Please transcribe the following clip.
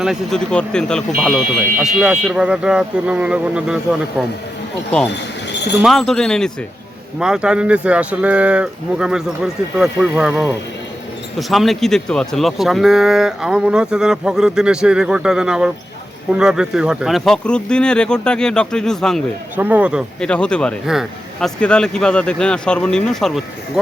Analysis যদি করতেন তাহলে খুব ভালো হতো ভাই। আসলে আজকের বাজারটা তুলনামূলক অন্য দিনের চেয়ে অনেক কম। ও কম, কিন্তু মাল তো টেনে নিছে। মাল টানে নিছে, আসলে মোকামের যে পরিস্থিতি খুবই ভয়াবহ। তো সামনে কি দেখতে পাচ্ছেন, লক্ষ্য কি? সামনে আমার মনে হচ্ছে যেন ফখরুদ্দিনের সেই রেকর্ডটা যেন আবার পুনরাবৃত্তি ঘটে। মানে ফখরুদ্দিনের রেকর্ডটাকে ডক্টর ইউনূস ভাঙবে সম্ভবত, এটা হতে পারে। হ্যাঁ। আজকে তাহলে কি বাজার দেখলেন, আর সর্বনিম্ন সর্বোচ্চ?